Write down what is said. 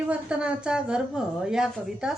परिवर्तनाचा गर्भ या कविता.